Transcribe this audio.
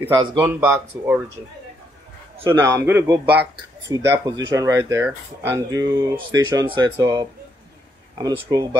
It has gone back to origin. So now I'm going to go back to that position right there and do station setup. I'm going to scroll back.